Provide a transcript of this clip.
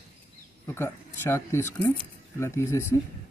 ఒక చాక్ తీసుకుని ఇలా తీసేసి.